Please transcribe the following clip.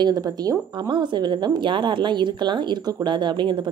அப்படிங்கிறத பற்றியும், அமாவாசை விரதம் யார் யாரெல்லாம் இருக்கலாம் இருக்கக்கூடாது அப்படிங்கிறத.